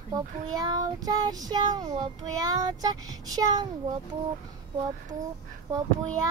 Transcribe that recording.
我不要再想，我不要再想，我不，我不，我不要。